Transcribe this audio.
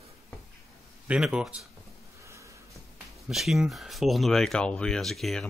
Binnenkort. Misschien volgende week alweer eens een keer een